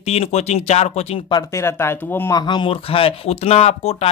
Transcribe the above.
3 coaching 4 coaching पढ़ते रहता है, तो वो महामूर्ख है। उतना आपको।